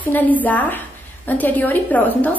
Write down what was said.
Finalizar anterior e próximo. Então,